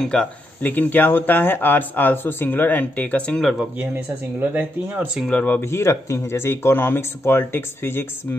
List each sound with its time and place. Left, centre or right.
0.0 s speech: centre
3.7 s speech: right
5.3 s speech: centre
5.6 s speech: left